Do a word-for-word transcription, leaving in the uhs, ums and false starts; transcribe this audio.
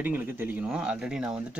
செடிங்களுக்கு தெளிக்கணும். ஆல்ரெடி நான் வந்துட்டு.